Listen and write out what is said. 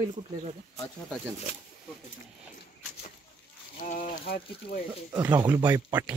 बैल कुठले दादा? हा छोटा चंद्र. हा किती वय आहे? राहुलभाई पाटील.